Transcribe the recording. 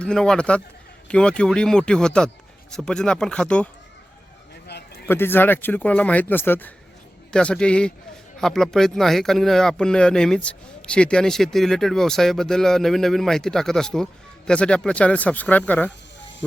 पद्धतीनं वाढतात किंवा केवढी मोठी होतात. सफरचंद आपण खातो, पण त्याची झाड ॲक्च्युली कोणाला माहीत नसतात. त्यासाठी ही आपला प्रयत्न आहे, कारण आपण नेहमीच शेती आणि शेती रिलेटेड व्यवसायाबद्दल नवीन नवीन माहिती टाकत असतो. त्यासाठी आपला चॅनल सबस्क्राईब करा.